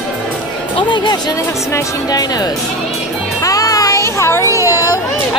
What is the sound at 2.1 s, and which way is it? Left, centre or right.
Speech, left.